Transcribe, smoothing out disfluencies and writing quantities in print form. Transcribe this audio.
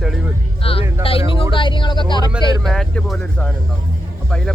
തെളിവ്, ഒരു എന്താ പറയാ, ടൈമിങ്ങും കാര്യങ്ങളൊക്കെ റോഡുമ്മേലെ ഒരു മാറ്റ് പോലെ ഒരു സാധനം ഉണ്ടാവും. അപ്പൊ അതിലെ.